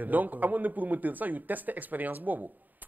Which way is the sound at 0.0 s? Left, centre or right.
Right.